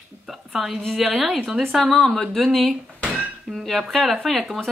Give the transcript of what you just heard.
Enfin, il disait rien, il tendait sa main en mode donner. Et après, à la fin, il a commencé.